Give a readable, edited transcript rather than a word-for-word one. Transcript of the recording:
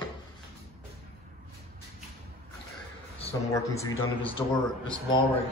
Some work needs to be done to this door, this wall right